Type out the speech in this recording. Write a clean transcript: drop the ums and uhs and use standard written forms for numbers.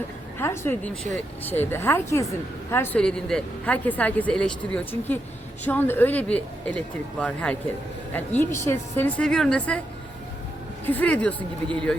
Her söylediğim şeyde, herkesin her söylediğinde herkes herkesi eleştiriyor. Çünkü şu anda öyle bir elektrik var herkes. Yani iyi bir şey, seni seviyorum dese küfür ediyorsun gibi geliyor.